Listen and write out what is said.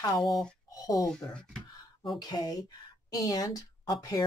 Towel holder, okay, and a pair.